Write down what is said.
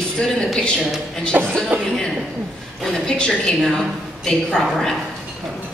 Stood in the picture and she stood on the end. When the picture came out, they crop her out.